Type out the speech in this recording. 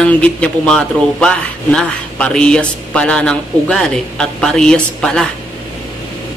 Binanggit niya po mga tropa na parehas pala ng ugali at parehas pala.